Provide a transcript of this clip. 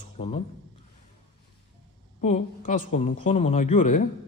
Kolunun. Bu gaz kolunun konumuna göre.